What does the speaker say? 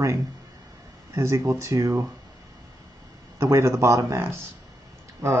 Ring is equal to the weight of the bottom mass.